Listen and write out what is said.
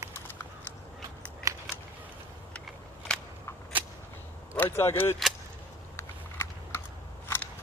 Right side good.